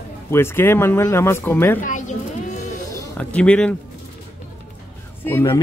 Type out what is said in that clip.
Pues qué, Manuel, nada más comer. Aquí miren, con mi amigo.